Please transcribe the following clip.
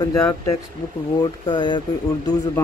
Punjab text book board का या कोई उर्दू ज़ुबान।